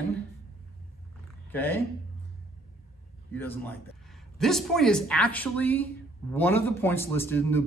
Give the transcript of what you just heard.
Okay? He doesn't like that. This point is actually one of the points listed in the